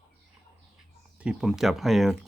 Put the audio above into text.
ที่ผมจับให้